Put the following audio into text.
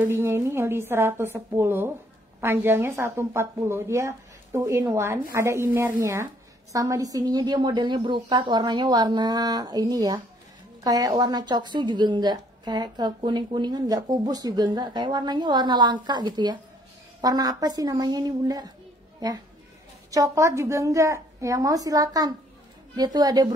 LD-nya ini LD 110, panjangnya 140, dia 2 in 1, ada inernya. Sama di sininya dia modelnya brokat, warnanya warna ini ya. Kayak warna coksu juga enggak, kayak ke kuning-kuningan enggak, kubus juga enggak, kayak warnanya warna langka gitu ya. Warna apa sih namanya ini Bunda? Ya. Coklat juga enggak. Yang mau silakan. Dia tuh ada.